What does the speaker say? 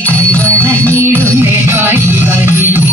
കൈവണങ്ങിടുന്നേ പാഹി പാഹി.